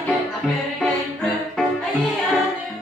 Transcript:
Nach urrainn dhuinn brùchd a dhèanamh.